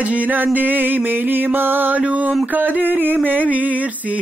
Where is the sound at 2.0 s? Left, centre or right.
Right.